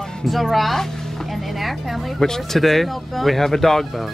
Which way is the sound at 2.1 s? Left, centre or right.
Centre.